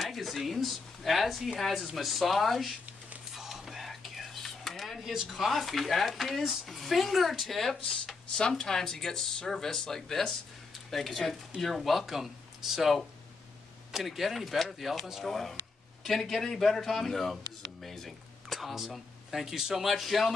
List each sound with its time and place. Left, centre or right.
0.0 s speech: centre
3.3 s whispering: centre
5.0 s speech: centre
5.4 s speech: centre
7.7 s speech: left; by 18.9 s centre
19.3 s speech: centre